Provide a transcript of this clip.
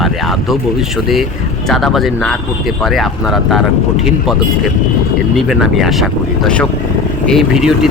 পারে, আদৌ ভবিষ্যতে চাঁদাবাজি না করতে পারে, আপনারা তার কঠিন পদক্ষেপ নেবেন আমি আশা করি। দর্শক, এই ভিডিওটি।